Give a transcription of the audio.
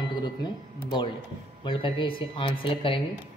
Group में bold, bold करके इसे अनसेलेक्ट करेंगे।